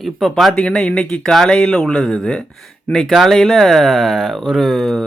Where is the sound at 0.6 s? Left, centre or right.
Left.